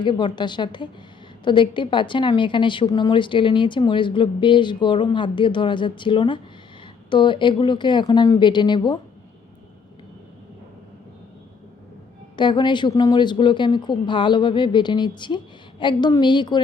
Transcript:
ভর্তার সাথে। তো দেখতেই পাচ্ছেন আমি এখানে শুকনো মরিচ টেলে নিয়েছি। মরিচগুলো বেশ গরম, হাত দিয়ে ধরা যাচ্ছিল না। তো এগুলোকে এখন আমি বেটে নেব। তো এখন এই শুকনো মরিচগুলোকে আমি খুব ভালোভাবে বেটে নিচ্ছি, একদম মিহি করে।